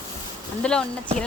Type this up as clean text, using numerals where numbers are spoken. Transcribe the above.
అందులో ఉన్న చీరలు.